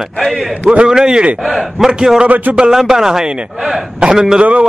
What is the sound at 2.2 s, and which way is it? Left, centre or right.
Speech, right.